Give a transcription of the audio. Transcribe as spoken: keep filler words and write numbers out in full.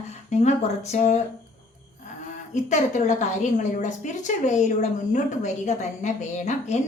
നിങ്ങൾ കുറച്ച് ഇത്തരത്തിലുള്ള കാര്യങ്ങളിലൂടെ സ്പിരിച്വൽ വേയിലൂടെ മുന്നോട്ട് വരിക തന്നെ വേണം.